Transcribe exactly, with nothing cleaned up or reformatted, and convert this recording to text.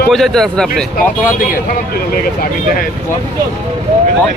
কই যাইতে আছেন আপনি? বটতলার দিকে।